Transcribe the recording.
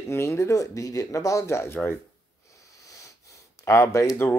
Mean to do it. He didn't apologize, right? I obeyed the